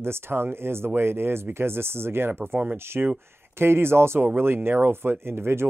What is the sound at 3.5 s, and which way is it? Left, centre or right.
Speech, right.